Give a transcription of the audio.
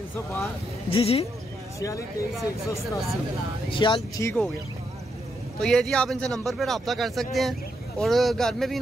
305। जी। 46 23 187। 46, ठीक हो गया। तो ये जी आप इनसे नंबर पे राब्ता कर सकते हैं और घर में भी।